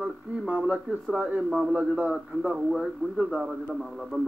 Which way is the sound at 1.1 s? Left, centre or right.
Right.